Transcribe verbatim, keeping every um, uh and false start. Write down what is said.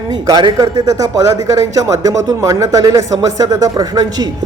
कार्यकर्ते तथा पदाधिकाऱ्यांच्या माध्यमातून मांडण्यात आलेल्या समस्या तथा प्रश्नांची.